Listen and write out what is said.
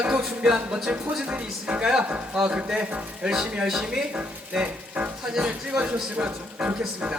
또 준비한 멋진 포즈들이 있으니까요. 그때 열심히 열심히 네, 사진을 찍어주셨으면 좋겠습니다.